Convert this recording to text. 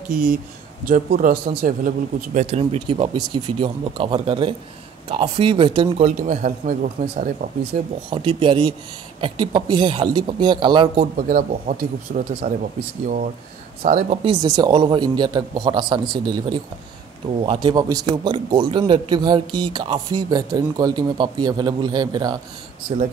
कि जयपुर राजस्थान से अवेलेबल कुछ बेहतरीन ब्रीड की पपीज़ की वीडियो हम लोग कवर कर रहे हैं। काफ़ी बेहतरीन क्वालिटी में, हेल्थ में, ग्रोथ में सारे पपीज़ है। बहुत ही प्यारी एक्टिव पपी है, हेल्दी पपी है, कलर कोड वगैरह बहुत ही खूबसूरत है सारे पपीज़ की। और सारे पपीज़ जैसे ऑल ओवर इंडिया तक बहुत आसानी से डिलीवरी हुआ। तो आते पपीज़ के ऊपर गोल्डन रिट्रीवर की काफ़ी बेहतरीन क्वालिटी में पपी अवेलेबल है। मेरा सेलर।